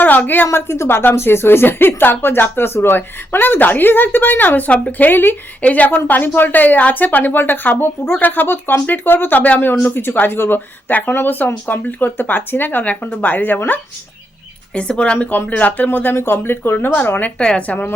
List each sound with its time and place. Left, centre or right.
0.0 s a sound: left
0.4 s a woman's voice: left
14.8 s a woman's voice: centre
17.3 s speech: centre